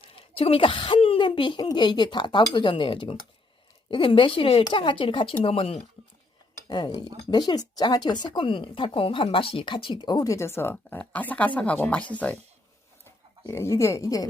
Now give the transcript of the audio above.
지금 이게 한 냄비 한 게 이게 다 없어졌네요, 지금. 이게 매실 장아찌를 같이 넣으면, 매실 장아찌 새콤달콤한 맛이 같이 어우러져서 아삭아삭하고 맛있어요. 예, 이게.